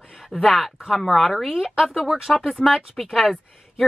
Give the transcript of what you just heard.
that camaraderie of the workshop as much because you're